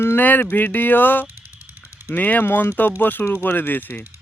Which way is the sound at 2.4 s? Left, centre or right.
Left.